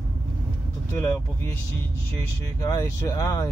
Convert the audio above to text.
To tyle opowieści dzisiejszych. A jeszcze